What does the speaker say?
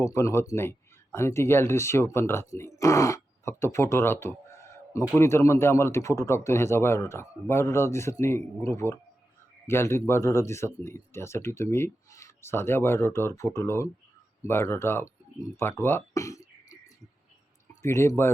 Open होत नाही आणि ती गॅलरी सेव्ह पण राहत नाही, फक्त फोटो राहतो. मग कुणी तर म्हणते आम्हाला ते फोटो टाकतो, ह्याचा बायोडाटा बायोडाटा दिसत नाही ग्रुपवर, गॅलरीत बायोडाटा दिसत नाही. त्यासाठी तुम्ही साध्या बायोडाटावर फोटो लावून बायोडाटा पाठवा. PDF.